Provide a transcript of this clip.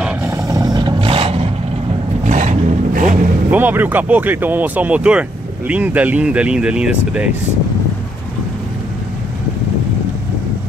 Vamos abrir o capô, Cleiton, vamos mostrar o motor? Linda, linda, linda, linda essa 10.